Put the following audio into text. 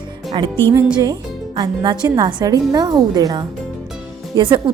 आणि ती म्हणजे अन्नाची नासाडी न होऊ देणं. याचं.